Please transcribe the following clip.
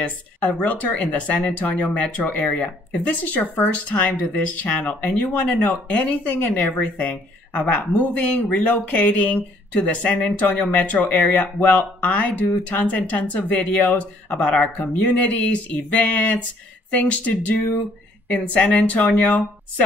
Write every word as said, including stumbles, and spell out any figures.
A realtor in the San Antonio metro area. If this is your first time to this channel and you want to know anything and everything about moving, relocating to the San Antonio metro area, well, I do tons and tons of videos about our communities, events, things to do in San Antonio. So